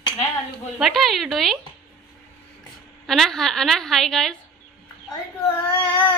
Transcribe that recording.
What are you doing? Anna, hi guys.